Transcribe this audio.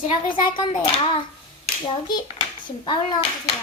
도시락을 쌀 건데요. 여기 김밥을 넣어주세요.